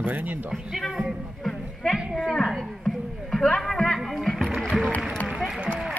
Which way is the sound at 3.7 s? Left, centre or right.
Centre.